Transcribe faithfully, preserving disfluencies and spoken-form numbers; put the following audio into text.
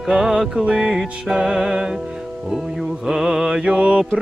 Кличе, ой, у гаю.